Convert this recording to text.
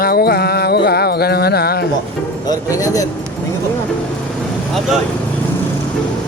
Ako ka, huwag ka nang ano ha. Opo. Sorry po niya, sir. Thank you po. Adoy!